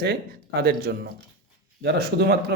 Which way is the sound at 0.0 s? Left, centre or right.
Right.